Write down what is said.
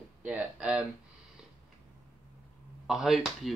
Yeah, I hope you